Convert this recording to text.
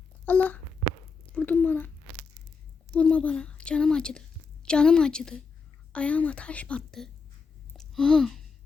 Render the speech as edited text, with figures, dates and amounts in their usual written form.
Allah. Vurdun bana. Vurma bana. Canım acıdı. Canım acıdı. Ayağıma taş battı. Aha.